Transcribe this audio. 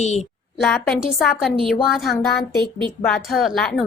และเป็นที่ทราบกันดีว่าทางด้านติ๊กบิ๊กบราเธอร์และหนุ่ม